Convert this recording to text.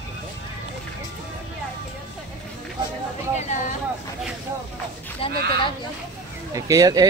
Dando terapia. Es que ella,